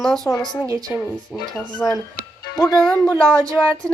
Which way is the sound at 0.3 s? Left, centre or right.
Centre.